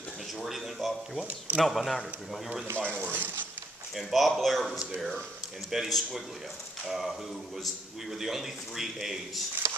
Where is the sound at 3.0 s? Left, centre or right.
Right.